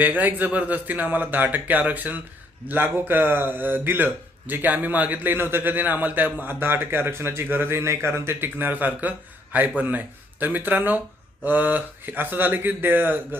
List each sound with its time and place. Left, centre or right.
0.0 s speech: right